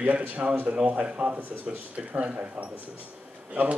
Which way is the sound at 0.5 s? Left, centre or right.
Right.